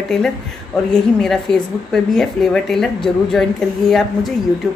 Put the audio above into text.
Taylor, और यही मेरा फेसबुक पे भी है फ्लेवर टेलर, ज़रूर ज्वाइन करिए आप मुझे। यूट्यूब।